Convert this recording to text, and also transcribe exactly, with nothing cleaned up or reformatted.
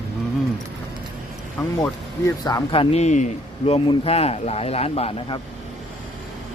ทั้งหมด ยี่สิบสาม คันนี่รวมมูลค่าหลายล้านบาทนะครับ